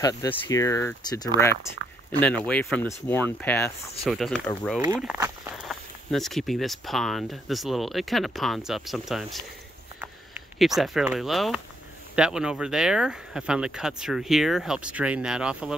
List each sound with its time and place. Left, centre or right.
0.0 s speech: centre
1.8 s a sound: right
2.1 s speech: centre
4.8 s speech: centre
10.6 s speech: centre